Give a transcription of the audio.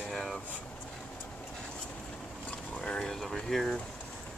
Have a couple areas over here.